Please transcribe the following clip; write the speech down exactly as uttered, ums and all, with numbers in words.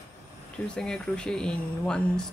Two single crochet in one.